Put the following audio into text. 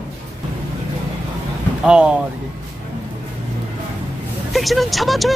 Oo, sige. 택시는 잡아줘야.